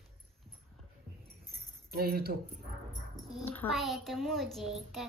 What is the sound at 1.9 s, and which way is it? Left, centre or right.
Speech, right.